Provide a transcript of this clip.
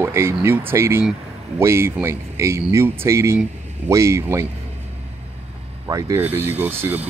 A mutating wavelength, a mutating wavelength. Right there, there you go, see the